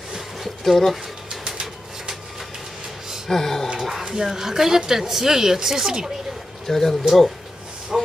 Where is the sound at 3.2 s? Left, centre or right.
Centre.